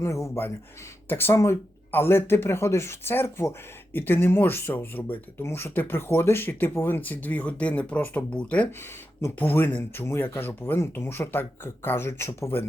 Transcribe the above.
Ну його в баню. Так само, але ти приходиш в церкву, і ти не можеш цього зробити, тому що ти приходиш і ти повинен ці 2 години просто бути. Ну, повинен. Чому я кажу повинен? Тому що так кажуть, що повинен.